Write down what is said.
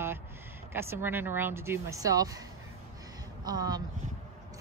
Got some running around to do myself.